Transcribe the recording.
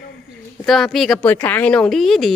ตัวพี่ก็เปิดขาให้น้องดีดี